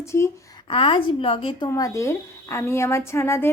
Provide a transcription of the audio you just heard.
আজ ব্লগে তোমাদের আমি আমার ছানাদের।